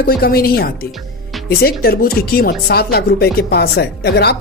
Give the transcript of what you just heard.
कोई कमी नहीं आती। इस एक तरबूज की कीमत 7 लाख रुपए के पास है। अगर आप।